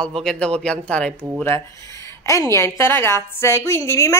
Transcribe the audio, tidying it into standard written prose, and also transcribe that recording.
Che devo piantare pure. E niente ragazze, quindi mi